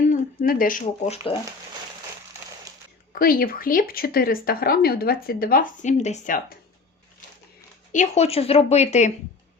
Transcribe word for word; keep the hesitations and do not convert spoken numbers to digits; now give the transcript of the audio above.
Не дешево коштує. Київ хліб чотириста грамів двадцять два сімдесят. І хочу зробити.